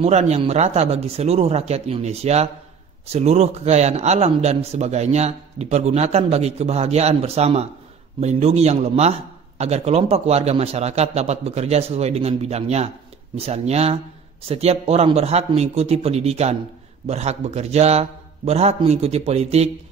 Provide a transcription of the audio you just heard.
Kemakmuran yang merata bagi seluruh rakyat Indonesia, seluruh kekayaan alam dan sebagainya dipergunakan bagi kebahagiaan bersama, melindungi yang lemah agar kelompok warga masyarakat dapat bekerja sesuai dengan bidangnya. Misalnya, setiap orang berhak mengikuti pendidikan, berhak bekerja, berhak mengikuti politik.